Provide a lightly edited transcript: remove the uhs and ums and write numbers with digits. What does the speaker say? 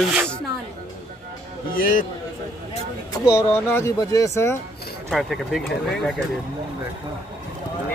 ये कोरोना की वजह से। Try to take a big hit like that guy did.